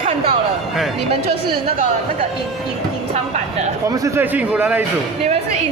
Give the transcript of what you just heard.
看到了，你们就是那个隐藏版的。我们是最幸福的那一组。你们是隐。